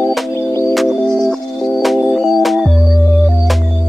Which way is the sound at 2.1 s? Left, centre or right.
Centre.